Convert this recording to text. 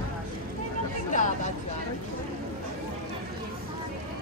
Não tem nada.